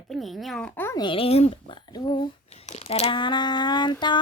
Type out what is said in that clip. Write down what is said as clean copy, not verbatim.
뿐이에요. 오늘은 바로 따라란.